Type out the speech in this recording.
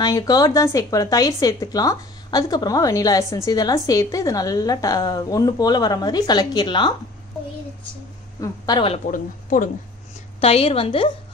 நான் இங்கே கர்ட் தான் சேர்க்க போகிறேன், தயிர் சேர்த்துக்கலாம். அதுக்கப்புறமா வெனிலா எசன்ஸ் இதெல்லாம் சேர்த்து இது நல்லா ஒன்று போல் வர மாதிரி கலக்கிடலாம். பரவாயில்ல, போடுங்க போடுங்க. தயிர் வந்து